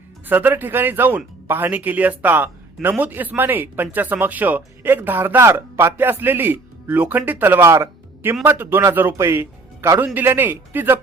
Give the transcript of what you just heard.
सदर ठिकाणी जाऊन पाहणी केली असता नमूद इस्माने पंचासमक्ष एक धारदार पाते असलेली लोखंडी तलवार किंमत 2000 रुपये काढून दिल्याने ती जप्त.